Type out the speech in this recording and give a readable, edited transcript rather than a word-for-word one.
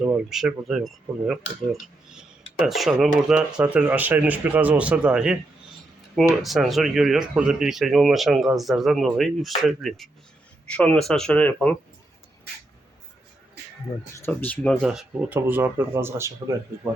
Var bir şey. Burada yok. Burada yok. Burada yok. Evet, şu anda burada zaten aşağı inmiş bir gaz olsa dahi bu sensör görüyor. Burada biriken yoğunlaşan gazlardan dolayı yükselebiliyor. Şu an mesela şöyle yapalım. Evet, tabii biz bunlar da bu otobüs altından gaz kaçakını yapıyoruz.